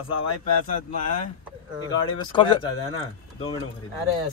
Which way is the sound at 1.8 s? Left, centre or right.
Centre.